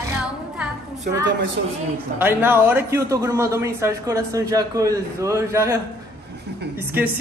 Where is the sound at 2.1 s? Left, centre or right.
Centre.